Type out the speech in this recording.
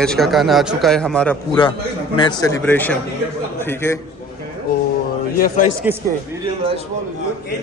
Match का खाना आ चुका है हमारा पूरा मैच सेलिब्रेशन, ठीक है। और ये फ्राइज किसके?